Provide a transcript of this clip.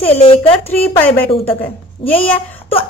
से लेकर 3 pi by 2 तक है, यही है। तो।